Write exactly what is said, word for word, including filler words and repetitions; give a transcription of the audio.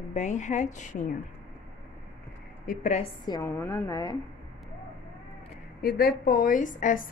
Bem retinha. E pressiona, né? E depois é